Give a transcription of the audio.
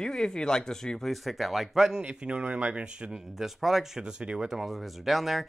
If you like this review, please click that like button. If you know anyone who might be interested in this product, share this video with them. All the links are down there.